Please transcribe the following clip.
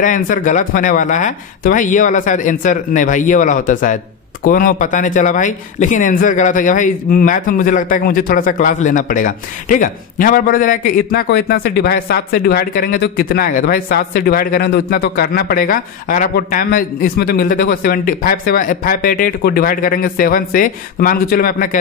Answer गलत होने वाला है। तो भाई ये वाला शायद आंसर नहीं भाई, ये वाला होता शायद, कौन हो पता नहीं चला भाई, लेकिन आंसर गलत हो गया भाई। मैथ में मुझे लगता है कि मुझे थोड़ा सा क्लास लेना पड़ेगा, ठीक है। यहाँ पर बोला जा रहा है कि इतना को इतना से डिवाइड, 7 से डिवाइड करेंगे तो कितना आएगा, तो भाई 7 से डिवाइड करेंगे तो इतना तो करना पड़ेगा। अगर आपको टाइम है इसमें तो मिलता है, देखो 75 7 588 को डिवाइड करेंगे 7 से, तो मान के चलो मैं अपना।